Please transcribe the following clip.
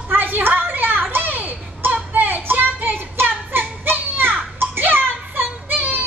还是好料理，特别请客是咸酸甜啊，咸酸甜。